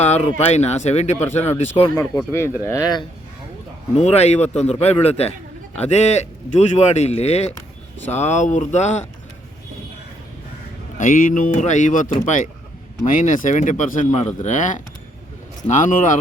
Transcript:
6 ರೂಪಾಯಿನ 70% ನಾವು ಡಿಸ್ಕೌಂಟ್ ಮಾಡಿಕೊಟ್ವಿ ಅಂದರೆ 151 ರೂಪಾಯಿ ಬೀಳುತ್ತೆ. ಅದೇ ಜೂಜ್ವಾಡಿಲಿ 1550 ರೂಪಾಯಿ ಮೈನಸ್ 70% ಮಾಡಿದ್ರೆ 400.